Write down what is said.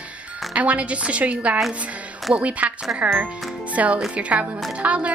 I wanted just to show you guys what we packed for her. So if you're traveling with a toddler,